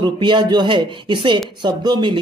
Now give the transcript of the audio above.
रुपया जो है इसे शब्दों में।